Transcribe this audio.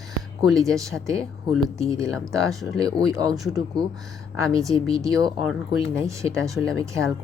কলিজার সাথে হলুদ দিয়ে দিলাম। তো আসলে ওই অংশটুকু আমি যে ভিডিও অন করি নাই সেটা আসলে আমি খেয়াল।